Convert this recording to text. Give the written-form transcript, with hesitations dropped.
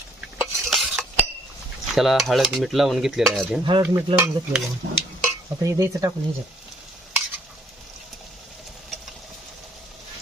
त्याला हळद मीठ लावून घेतलेलं आहे आधी. हळद मीठ लावून घेतलेलं आहे. आता हे द्यायचं टाकून ह्याच्यात.